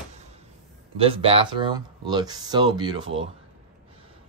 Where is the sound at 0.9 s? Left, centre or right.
Centre.